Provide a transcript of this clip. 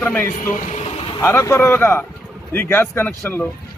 మాత్రమే ఇస్తూ అరకొరగా ఈ గ్యాస్ కనెక్షన్లు.